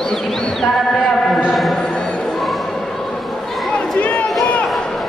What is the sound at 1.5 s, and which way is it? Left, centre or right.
Music, centre.